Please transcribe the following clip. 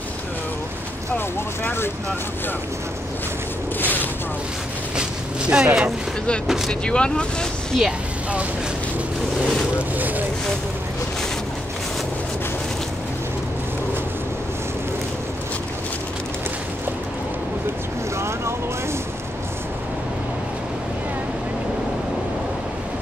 So, oh, well, the battery's not hooked up. That's kind of a problem. Oh, yeah. Is it? Did you unhook this? Yeah. Oh, okay. Like both of my Was it screwed on all the way? Yeah.